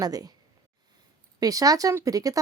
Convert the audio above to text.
అన్నది. పిశాచం.